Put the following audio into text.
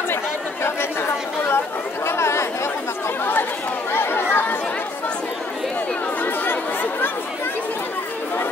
Καλά, ναι, έχουμε ακόμα.